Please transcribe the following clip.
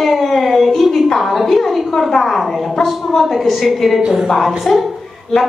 Invitarvi a ricordare la prossima volta che sentirete un valzer la